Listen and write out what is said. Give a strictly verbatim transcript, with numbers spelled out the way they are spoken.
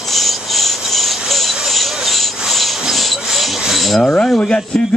All right, we got two good.